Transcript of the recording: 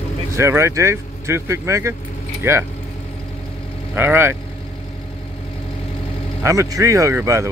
Is that right, Dave? Toothpick maker? Yeah. All right. I'm a tree hugger, by the